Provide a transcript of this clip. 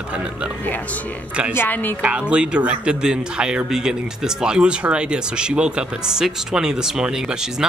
Independent though. Yeah, she is. Guys, yeah, Nico. Adley directed the entire beginning to this vlog. It was her idea, so she woke up at 6:20 this morning, but she's not